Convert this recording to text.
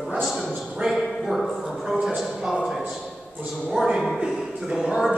Rustin's great work, From Protest to Politics, was a warning to the large